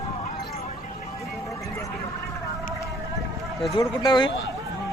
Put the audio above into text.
जोड कुठला होय?